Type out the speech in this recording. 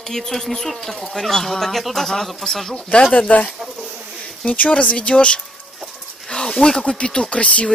Яйцо снесут такое коричневое, так я туда сразу посажу. Да. Ничего, разведешь. Ой, какой петух красивый.